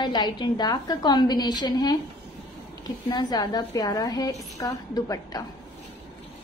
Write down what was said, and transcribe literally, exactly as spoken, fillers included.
Light and dark का combination है। कितना ज्यादा प्यारा है इसका दुपट्टा।